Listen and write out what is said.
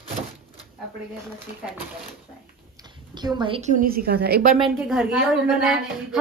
अपने घर में सीखा नहीं था चाय। क्यों भाई, क्यों नहीं सीखा था? एक बार मैं इनके घर गई और इन्होंने।